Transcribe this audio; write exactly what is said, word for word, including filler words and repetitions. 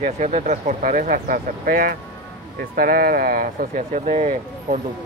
Asociación de Transportadores hasta Cepea, está la Asociación de Conductores.